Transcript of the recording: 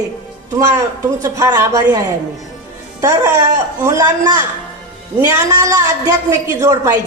तुमचं फार आभारी आहे आम्ही. तर मुलांना ज्ञानाला आध्यात्मिकी जोड पाहिजे.